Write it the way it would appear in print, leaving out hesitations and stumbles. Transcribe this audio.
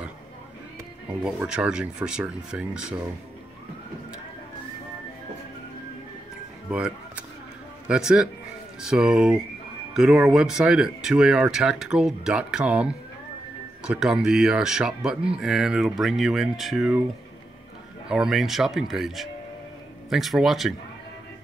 On what we're charging for certain things. So, but that's it. So go to our website at 2artactical.com, click on the shop button, and it'll bring you into our main shopping page. Thanks for watching.